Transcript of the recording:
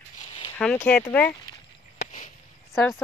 हम खेत में सरसों।